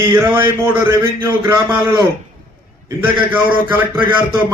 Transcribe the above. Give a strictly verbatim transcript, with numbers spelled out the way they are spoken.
ఈ ఇరవై మూడు రెవెన్యూ గ్రామాలలో ఇందాక గౌరవ కలెక్టర్ గారితో.